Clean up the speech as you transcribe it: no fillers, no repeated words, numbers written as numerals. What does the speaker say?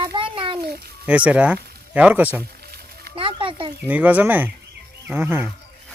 బాబా నాని. వేసారా? ఎవరి కోసం? నా కోసం. నీకోసమే? ఆహా.